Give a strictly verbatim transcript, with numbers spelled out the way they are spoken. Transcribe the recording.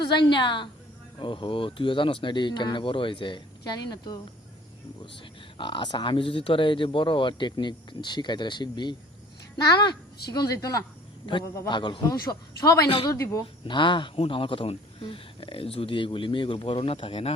জানি না। ওহো, তুইও জানোস না এটি কেমনে বড় হয়েছে? জানি না তো। বুঝছি। আ- আচ্ছা, আমি যদি তোর এই যে বড় হওয়ার টেকনিক শিখাই তাহলে শিখবি? না না, শিখন যেত না। বাবা বাবা, পাগল। তখন স- সবাই নজর দিব। না, শুন আমার কথা শুন, যদি এগুলি মেয়েগুলো বড় না থাকে না।